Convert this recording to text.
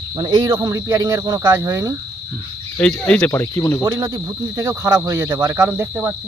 মানে এই রকম রিপেয়ারিংয়ের কোনো কাজ হয়নি। এই যে পারে কি মনে করছেন? পরিণতি ভূতনি থেকেও খারাপ হয়ে যেতে পারে, কারণ দেখতে পাচ্ছি।